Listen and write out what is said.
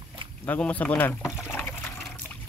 Bago mo sabunan.